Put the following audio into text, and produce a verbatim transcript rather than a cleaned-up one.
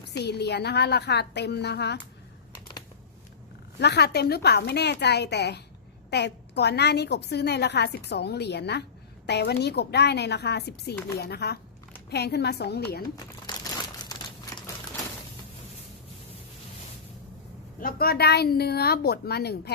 สี่เหรียญนะคะ ราคาเต็มนะคะ ราคาเต็มหรือเปล่าไม่แน่ใจแต่แต่ก่อนหน้านี้กบซื้อในราคา สิบสอง เหรียญนะ แต่วันนี้กบได้ในราคา สิบสี่ เหรียญนะคะ แพงขึ้นมา สอง เหรียญ แล้วก็ได้เนื้อบดมาหนึ่งแพ็ค